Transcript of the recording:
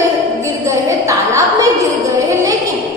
गिर गए हैं, तालाब में गिर गए हैं, लेकिन।